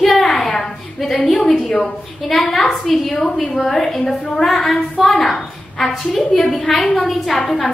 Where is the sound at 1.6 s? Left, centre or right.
Centre.